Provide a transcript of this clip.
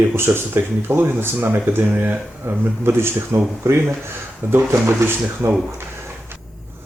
Акушерства та гінекології Національної академії медичних наук України, доктор медичних наук.